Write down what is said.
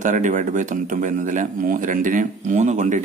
6 divide by 99 എന്നതിലെ 2നെ 3 കൊണ്ട്.